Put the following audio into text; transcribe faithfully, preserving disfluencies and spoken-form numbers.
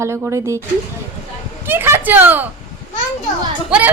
ভালো করে দেখি। কি খাচ্ছ? ওরে।